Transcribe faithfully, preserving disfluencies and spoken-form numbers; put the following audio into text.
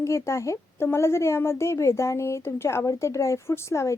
घेत आहे. तुम्हाला जर यामध्ये बेदाणे, तुमचे आवडते ड्रायफ्रूट्स लावायचे.